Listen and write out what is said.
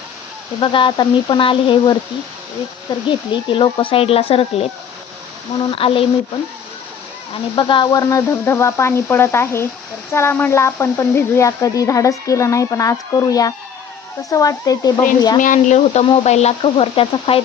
हे बघा, आता मी पण आले हे वरती. रिस्क तर घेतली, ते लोक साईडला सरकलेत म्हणून आले मी पण. आणि बघा, वरनं धबधबा पाणी पडत आहे. तर चला म्हणलं, आपण पण भिजूया. कधी धाडस केलं नाही, पण आज करूया. कसं वाटतंय ते बघूया. मी आणलं होतं मोबाईलला कव्हर, त्याचा फायदा.